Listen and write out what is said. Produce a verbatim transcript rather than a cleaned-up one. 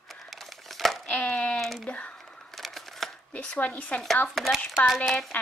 And this one is an e l f blush palette.